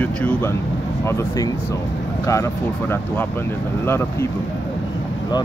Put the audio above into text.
YouTube and other things, so I can't afford for that to happen. There's a lot of people.